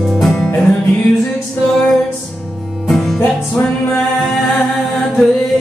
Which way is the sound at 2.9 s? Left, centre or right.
Centre.